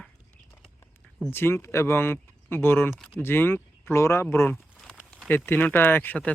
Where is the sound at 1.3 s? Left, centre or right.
Left.